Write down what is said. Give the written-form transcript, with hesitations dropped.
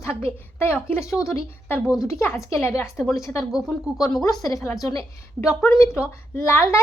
থাকবে। তাই অখিলেশ চৌধুরী তার বন্ধুটিকে আজকে ল্যাবে আসতে বলেছে তার গোপন কুকর্মগুলো সেরে ফেলার জন্যে। ডক্টর মিত্র লাল।